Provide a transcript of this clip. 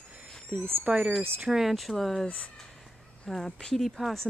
The spiders, tarantulas, Petey possum.